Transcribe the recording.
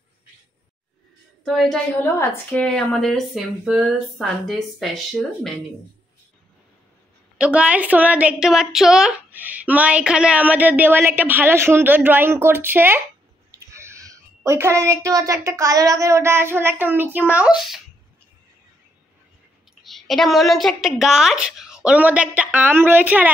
তো এটাই হলো আজকে আমাদের simple Sunday special menu. তো গাইস, তোমরা দেখতে পাচ্ছ মা এখানে আমাদের দেওয়ালে একটা ভালো সুন্দর ড্রয়িং করছে। ওইখানে দেখতে পাচ্ছ একটা কালো রঙের, ওটা আসলে একটা মিকি মাউস। এটা মনে হচ্ছে একটা গাছ, ওর মধ্যে একটা আম রয়েছে আর।